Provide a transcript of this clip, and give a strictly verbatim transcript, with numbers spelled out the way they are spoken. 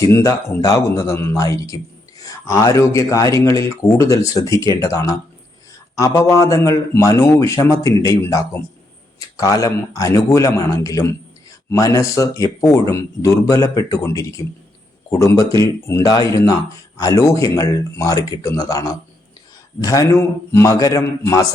ചിന്ത ഉണ്ടാകുന്നത് നന്നായിരിക്കും. ആരോഗ്യകാര്യങ്ങളിൽ കൂടുതൽ ശ്രദ്ധിക്കേണ്ടതാണ്. അപവാദങ്ങൾ മനോവിഷമത്തിനിടയുണ്ടാക്കും. കാലം അനുകൂലമാണെങ്കിലും മനസ്സ് എപ്പോഴും ദുർബലപ്പെട്ടുകൊണ്ടിരിക്കും. കുടുംബത്തിൽ ഉണ്ടായിരുന്ന അലോഹ്യങ്ങൾ മാറിക്കിട്ടുന്നതാണ്. ധനു മകരം മാസ.